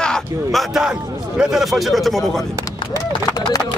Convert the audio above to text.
Matanga. Betela Fatshi Béton maboko bien.